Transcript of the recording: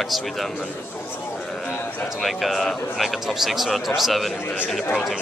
With them and to make a top six or a top seven in the pro team.